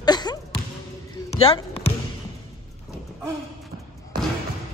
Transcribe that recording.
Y'all.